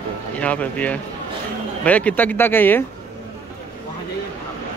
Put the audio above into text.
यहाँ पे भी है। भैया कितना कितना का ये?